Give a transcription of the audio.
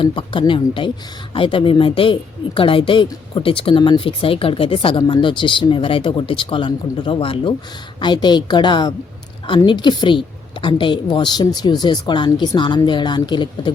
పక్కనే ఉంటాయి. అయితే మేమైతే ఇక్కడైతే కొట్టించుకుందామని ఫిక్స్ అయ్యి ఇక్కడికైతే సగం మంది వచ్చేసినాం, ఎవరైతే కొట్టించుకోవాలనుకుంటారో వాళ్ళు. అయితే ఇక్కడ అన్నిటికీ ఫ్రీ, అంటే వాష్రూమ్స్ యూజ్ చేసుకోవడానికి, స్నానం చేయడానికి, లేకపోతే.